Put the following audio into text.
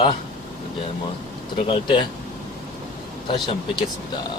이제 뭐 들어갈 때 다시 한번 뵙겠습니다.